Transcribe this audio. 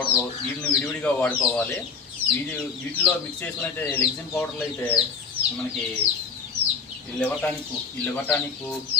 Powder వీటిని విడివిడిగా వాడుకోవాలి. వీటిలో మిక్స్ చేసుకుని అయితే లెగ్జిన్ పౌడర్లు అయితే మనకి ఈ లివర్ టానిక్.